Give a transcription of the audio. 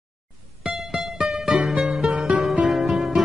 (no speech)